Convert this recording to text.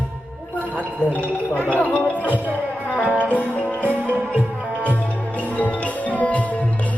ชัดเลยฝ่าบาท โอ้โหชัดเลย